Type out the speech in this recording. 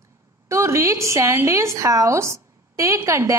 To reach Sandy's house, take a